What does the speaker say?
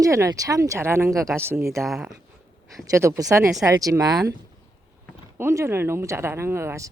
운전을 참 잘하는 것 같습니다. 저도 부산에 살지만 운전을 너무 잘하는 것 같습니다.